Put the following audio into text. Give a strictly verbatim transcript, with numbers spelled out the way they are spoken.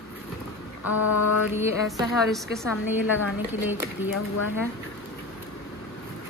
और ये ऐसा है और इसके सामने ये लगाने के लिए दिया हुआ है।